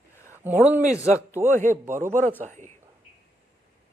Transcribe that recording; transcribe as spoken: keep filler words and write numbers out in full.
म्हणून मी जगतो हे बरोबरच आहे.